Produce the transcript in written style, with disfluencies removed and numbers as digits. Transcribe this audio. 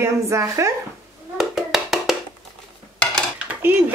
Захар и